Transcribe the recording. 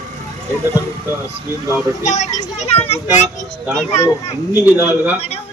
కేంద్ర ప్రభుత్వ స్కీమ్ కాబట్టి తప్పకుండా దాంట్లో అన్ని విధాలుగా.